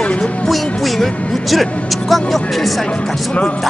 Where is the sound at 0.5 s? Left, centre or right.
Centre.